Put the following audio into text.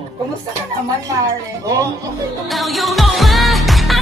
Kumusta ka naman, Mare? Oh, okay. Now you know.